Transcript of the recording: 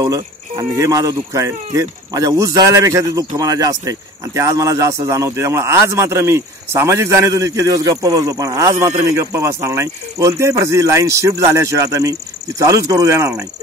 आणि हे माझं दुःख आहे. हे माझ्या ऊस जळाल्यापेक्षा ते दुःख मला जास्त आहे आणि ते आज मला जास्त जाणवते. त्यामुळे आज मात्र मी सामाजिक जाणीवेतून इतके दिवस गप्प बसलो, पण आज मात्र मी गप्प बसणार नाही. कोणत्याही परिस्थिती लाईन शिफ्ट झाल्याशिवाय आता मी ती चालूच करू देणार नाही.